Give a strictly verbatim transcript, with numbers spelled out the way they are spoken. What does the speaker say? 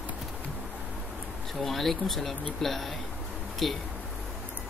So waalaikumsalam reply. Okay.